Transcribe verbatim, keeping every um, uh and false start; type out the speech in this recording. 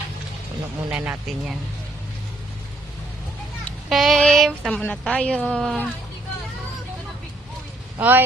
Puno muna natin yan. Okay, sama na tayo. Oy.